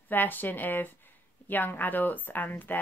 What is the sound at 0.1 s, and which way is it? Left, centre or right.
Speech, left.